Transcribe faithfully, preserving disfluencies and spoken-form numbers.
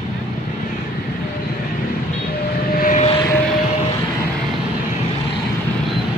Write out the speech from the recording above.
(no speech)